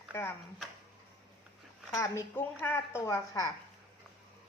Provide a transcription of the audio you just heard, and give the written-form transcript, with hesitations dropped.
กรัม ค่ะ มีกุ้ง 5 ตัวค่ะ